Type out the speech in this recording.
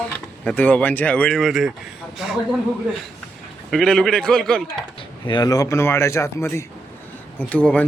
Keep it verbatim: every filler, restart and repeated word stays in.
तू बाबांच्या हवेळीमध्ये. उघडे उघडे, खोल खोल. हे आलो आपण वाड्याच्या आतमध्ये. तू बाबां.